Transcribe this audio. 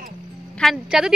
Than cha.